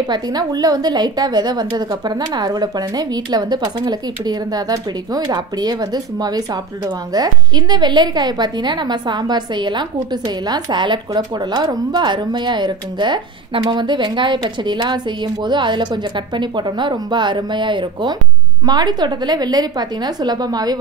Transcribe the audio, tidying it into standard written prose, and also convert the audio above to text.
பார்த்தீங்கன்னா உள்ளே வந்து லைட்டாக விதை வந்ததுக்கப்புறம் தான் நான் அறுவடை பண்ணினேன். வீட்டில் வந்து பசங்களுக்கு இப்படி இருந்தால் தான் பிடிக்கும். இது அப்படியே வந்து சும்மாவே சாப்பிட்டுடுவாங்க. இந்த வெள்ளரிக்காயை பார்த்தீங்கன்னா நம்ம சாம்பார் செய்யலாம், கூட்டு செய்யலாம், சாலட் கூட போடலாம். ரொம்ப அருமையாக இருக்குங்க. நம்ம வந்து வெங்காய பச்சடிலாம் செய்யும் போது அதில் கொஞ்சம் கட் பண்ணி போட்டோம்னா ரொம்ப அருமையாக இருக்கும். மாடி தோட்டத்தில் வெள்ளரி பார்த்தீங்கன்னா சுலபமாகவே